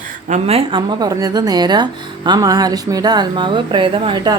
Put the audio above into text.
അമ്മ പറഞ്ഞത് നേരാ. ആ മഹാലക്ഷ്മിയുടെ ആത്മാവ് പ്രേതമായിട്ട്.